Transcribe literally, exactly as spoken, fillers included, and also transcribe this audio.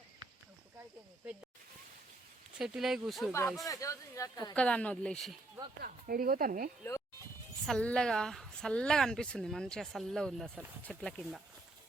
Settle అయి కూర్చో guys, ఒక్కదాన్ని వదిలేసి. ఎడిగిపోతాను. చల్లగా చల్లగా అనిపిస్తుంది, మంచిగా చల్లగా ఉంది అసలు చెట్ల కింద.